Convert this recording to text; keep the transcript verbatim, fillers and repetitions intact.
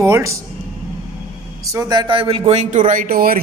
Volts. So that I will going to write over.